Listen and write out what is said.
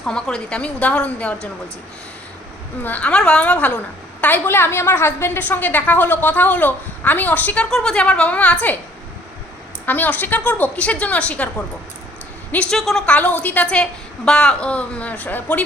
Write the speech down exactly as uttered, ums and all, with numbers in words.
ক্ষমা করে দিতে। আমি উদাহরণ দেওয়ার জন্য বলছি, আমার বাবা মা ভালো না, তাই বলে আমি আমার হাজব্যান্ডের সঙ্গে দেখা হলো, কথা হলো, আমি অস্বীকার করব যে আমার বাবা মা আছে? আমি অস্বীকার করব? কিসের জন্য অস্বীকার করব? নিশ্চয়ই কোনো কালো অতীত আছে বা পরি।